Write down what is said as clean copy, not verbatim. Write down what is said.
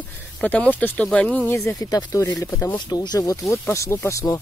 Потому что, чтобы они не зафитофторили, потому что уже вот-вот пошло-пошло.